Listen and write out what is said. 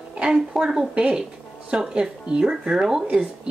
and portable bake. So if your girl is